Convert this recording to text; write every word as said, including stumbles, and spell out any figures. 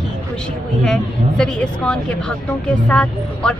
ही खुशी हुई है सभी इस्कॉन के भक्तों के साथ और।